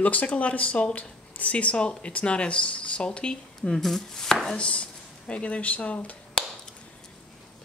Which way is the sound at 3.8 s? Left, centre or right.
Centre.